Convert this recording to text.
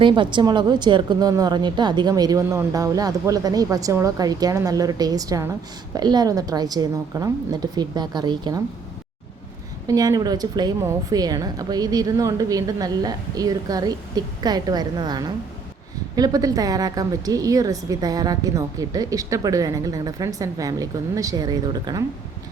ഇത്രയും പച്ചമുളക് ചേർക്കുന്നു എന്ന് പറഞ്ഞിട്ട് അധികം എരിവൊന്നും ഉണ്ടാവില്ല. അതുപോലെ തന്നെ ഈ പച്ചമുളക് കഴിക്കാനും നല്ലൊരു ടേസ്റ്റാണ്. അപ്പോൾ എല്ലാവരും ഒന്ന് ട്രൈ ചെയ്ത് നോക്കണം, എന്നിട്ട് ഫീഡ്ബാക്ക് അറിയിക്കണം. അപ്പോൾ ഞാനിവിടെ വെച്ച് ഫ്ലെയിം ഓഫ് ചെയ്യാണ്. അപ്പോൾ ഇതിരുന്നുകൊണ്ട് വീണ്ടും നല്ല ഈ ഒരു കറി തിക്കായിട്ട് വരുന്നതാണ്. എളുപ്പത്തിൽ തയ്യാറാക്കാൻ പറ്റിയ ഈ ഒരു റെസിപ്പി തയ്യാറാക്കി നോക്കിയിട്ട് ഇഷ്ടപ്പെടുകയാണെങ്കിൽ നിങ്ങളുടെ ഫ്രണ്ട്സ് ആൻഡ് ഫാമിലിക്ക് ഒന്ന് ഷെയർ ചെയ്ത് കൊടുക്കണം.